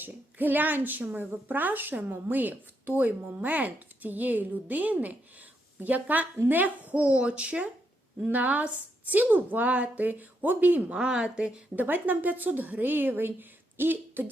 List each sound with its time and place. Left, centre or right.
0.0 s speech: right
10.9 s speech: centre
11.8 s speech: right